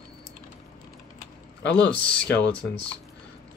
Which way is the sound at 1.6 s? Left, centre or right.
Left.